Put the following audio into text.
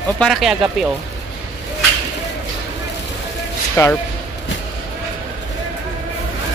O para kay Agapi oh. Scarf.